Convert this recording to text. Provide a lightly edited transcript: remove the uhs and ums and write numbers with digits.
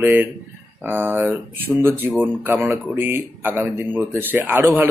সুন্দর জীবন কামনা করি। আগামী দিনগুলোতে সে আরও ভালো।